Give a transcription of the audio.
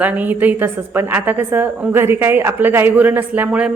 आणि इथंही तसंच. पण आता कसं घरी काही आपलं गाईगुरं नसल्यामुळे.